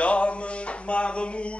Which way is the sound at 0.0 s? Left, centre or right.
Left.